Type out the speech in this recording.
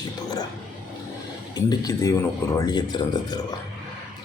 போகிறார். இன்றைக்கு தேவனுக்கு ஒரு வழியை திறந்து தருவார்.